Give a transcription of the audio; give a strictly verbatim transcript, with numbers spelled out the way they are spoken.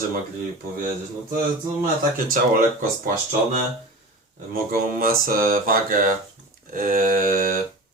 Mogli powiedzieć, no to, to ma takie ciało lekko spłaszczone, mogą masę, wagę yy,